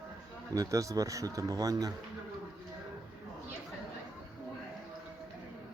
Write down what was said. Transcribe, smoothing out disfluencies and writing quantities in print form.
Вони теж звершують омивання.